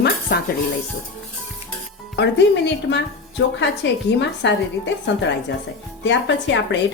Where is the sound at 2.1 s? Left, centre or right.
Left.